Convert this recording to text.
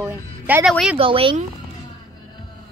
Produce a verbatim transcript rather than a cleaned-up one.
Dada, where you going?